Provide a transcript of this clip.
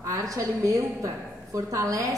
A arte alimenta, fortalece.